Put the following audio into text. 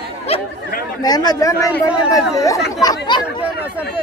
Neema jana imba neema je.